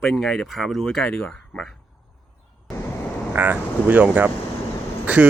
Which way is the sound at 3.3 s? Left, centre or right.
Right.